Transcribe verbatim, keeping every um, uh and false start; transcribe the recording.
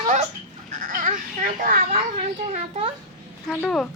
হাঁটো, আবার হাঁটো, হাঁটো। হাঁটবো।